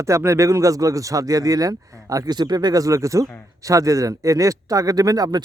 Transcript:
আপনি বেগুন গাছগুলো কিছু সার দিয়ে দিলেন, আর কিছু পেঁপে গাছগুলো কিছু সার দিয়ে দিলেন। এই নেক্সট টার্গেট দেবেন আপনি।